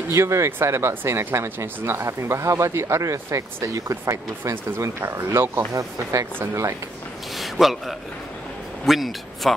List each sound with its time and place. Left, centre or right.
0.1 s speech: right
5.7 s speech: right
7.3 s a sound: centre
8.8 s a man's voice: centre